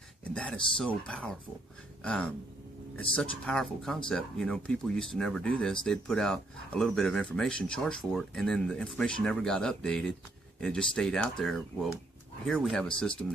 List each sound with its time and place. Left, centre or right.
0.2 s speech: centre
3.1 s speech: left
3.4 s speech: centre